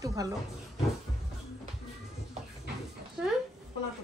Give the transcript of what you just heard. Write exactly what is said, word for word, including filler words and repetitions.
একটু ভালো। হুম।